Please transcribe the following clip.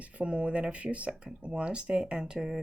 For more than a few seconds. Once they enter